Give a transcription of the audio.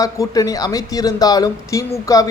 கூட்டணி அமைத்திருந்தாலும் திமுகவில்.